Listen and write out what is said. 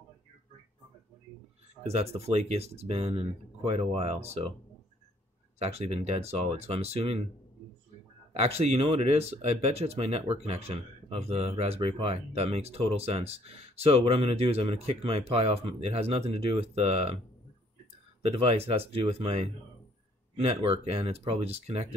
because that's the flakiest it's been in quite a while. So it's actually been dead solid. So I'm assuming, actually, you know what it is? I bet you it's my network connection of the Raspberry Pi. That makes total sense. So what I'm going to do is I'm going to kick my Pi off. It has nothing to do with the device. It has to do with my network, and it's probably just connected.